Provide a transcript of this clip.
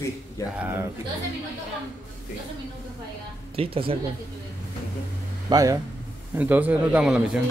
Sí, ya. Ah, okay. 12 minutos, 12 minutos para llegar. Sí, está cerca. Vaya, entonces nos damos la misión.